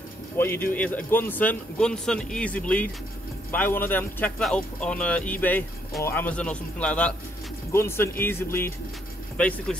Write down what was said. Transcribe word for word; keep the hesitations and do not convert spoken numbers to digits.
What you do is a Gunson, Gunson Easy Bleed. Buy one of them, check that up on uh, eBay or Amazon or something like that. Gunson Easy Bleed basically.